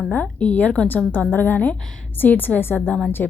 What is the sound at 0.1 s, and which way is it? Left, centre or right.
A woman's voice, left.